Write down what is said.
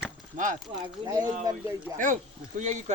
মাছ। না, এই মান। তুই এই।